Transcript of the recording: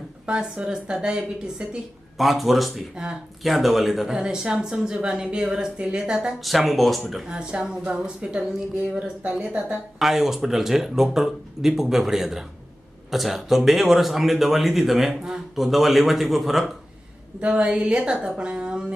5 વર્ષથી ડાયાબિટીસ હતી. 5 વર્ષથી? હા. ક્યાં દવા લેતા હતા? અને શ્યામ સમજુબાની 2 વર્ષથી લેતા હતા. શ્યામુબા હોસ્પિટલ. હા, શ્યામુબા હોસ્પિટલની 2 વર્ષથી લેતા હતા. આ એ હોસ્પિટલ છે, ડૉક્ટર દીપકભાઈ ફળિયાદરા. અચ્છા, તો 2 વર્ષ આમની દવા લીધી તમે? હા. તો દવા લેવાથી કોઈ ફરક? દવા એ લેતા હતા, પણ અમને.